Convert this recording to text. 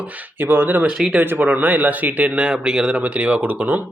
இப்போ வந்து நம்ம ஸ்ட்ரீட்டை வச்சு போனோம்னா எல்லா ஸ்ட்ரீட்டு என்ன அப்படிங்கிறத நம்ம தெளிவாக கொடுக்கணும்.